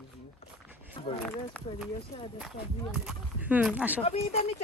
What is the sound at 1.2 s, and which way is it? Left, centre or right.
Speech, centre.